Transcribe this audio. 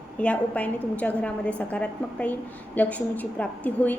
या उपायाने तुमच्या घरामध्ये सकारात्मकता येईल, लक्ष्मीची प्राप्ती होईल.